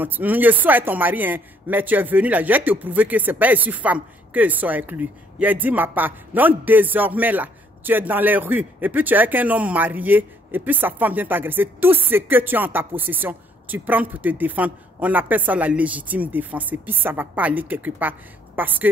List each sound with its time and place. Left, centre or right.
0.0 s a man's voice: centre